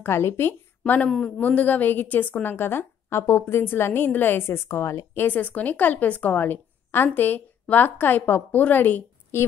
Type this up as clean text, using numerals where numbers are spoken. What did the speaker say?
కలిపి మనం ముందుగా వేగిచ్చేసుకున్నాం కదా, ఆ పోపు దినుసులన్నీ ఇందులో వేసేసుకోవాలి. వేసేసుకొని కలిపేసుకోవాలి. అంతే, వాక్కాయ పప్పు రెడీ. ఈ